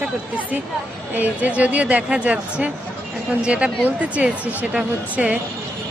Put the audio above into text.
করতেছি। এই যে যদিও দেখা যাচ্ছে, এখন যেটা বলতে চেয়েছি সেটা হচ্ছে।